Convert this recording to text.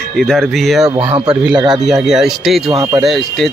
इधर भी है, वहाँ पर भी लगा दिया गया। स्टेज वहाँ पर है, स्टेज।